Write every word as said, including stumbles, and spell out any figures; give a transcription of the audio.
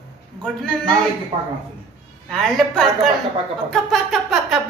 Good night. நாளைக்கு பார்க்கலாம் சொல்லு. நாளை பார்க்கலாம். பார்க்க, பார்க்க, பார்க்க. பக்க பக்க.